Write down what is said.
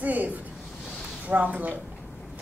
Received from the